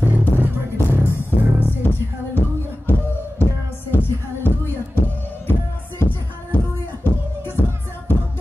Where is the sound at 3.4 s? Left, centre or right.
Left.